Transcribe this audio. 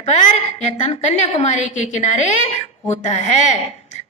पर या कन्याकुमारी के किनारे होता है।